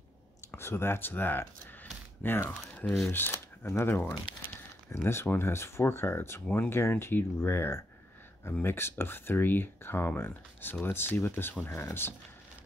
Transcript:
So that's that. Now, there's another one, and this one has 4 cards, 1 guaranteed rare, a mix of 3 common. So let's see what this one has.